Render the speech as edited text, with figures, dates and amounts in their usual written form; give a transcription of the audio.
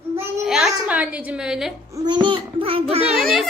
Açma anneciğim öyle. Bu da Enes.